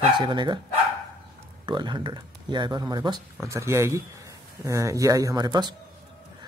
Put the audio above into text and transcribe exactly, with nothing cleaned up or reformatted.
ये बनेगा twelve hundred. ये आएगा हमारे पास आंसर, ये आएगी, ये आई हमारे पास।